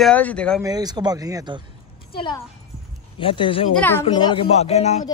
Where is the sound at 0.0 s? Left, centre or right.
Centre.